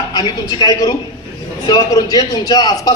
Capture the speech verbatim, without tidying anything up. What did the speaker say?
आम्ही तुमची काय करू? सेवा करून जे तुमच्या आसपास.